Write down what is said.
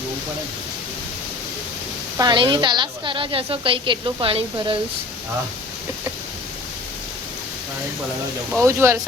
જોવું પડે ને. પાણીની તલાશ કરવા જશો, કઈ કેટલું પાણી ભરાયું છે? હા, પાણી પલળવા જવું. બહુ જ વરસાદ.